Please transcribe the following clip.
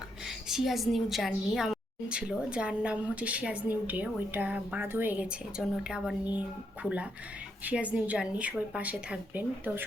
শিয়াজ new journey আমার ছিল, যার নাম হচ্ছে শিয়াজ নিউ ডে, ওইটা বাদ হয়ে গেছে, এই জন্য ওটা আবার নিয়ে খোলা। শিয়াজ নিউ জার্নি, সবাই পাশে থাকবেন। তো।